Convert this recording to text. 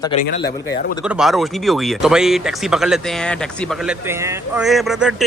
करेंगे ना लेवल का यार। वो देखो ना बाहर रोशनी भी हो गई है। तो भाई टैक्सी पकड़ लेते हैं, टैक्सी पकड़ लेते हैं। अरे ब्रदर।